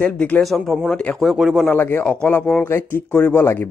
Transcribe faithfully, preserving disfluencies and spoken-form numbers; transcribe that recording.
Self declaration ফৰ্মখনত একোৱে কৰিব নালাগে, অকল আপোনালোকে টিক কৰিব লাগিব।